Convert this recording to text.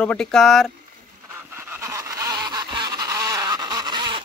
Robotic car.